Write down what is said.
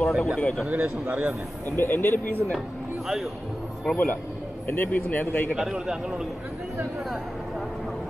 പൊറോട്ട കൂട്ടി കഴിച്ചോ. എന്റെ ഒരു പീസ് തന്നെ, കുഴപ്പമില്ല. എന്റെ പീസ് ഞാൻ കഴിക്കട്ടെ.